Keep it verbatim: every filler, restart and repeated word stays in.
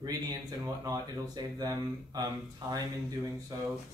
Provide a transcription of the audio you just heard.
Ingredients and whatnot. It'll save them um, time in doing so.